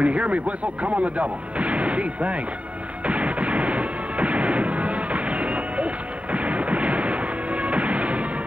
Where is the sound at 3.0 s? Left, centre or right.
Right.